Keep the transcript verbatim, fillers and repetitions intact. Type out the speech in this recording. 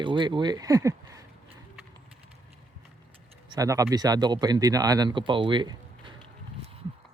Uwi, uwi. Sana kabisado ko pa yung dinaanan ko pa uwi.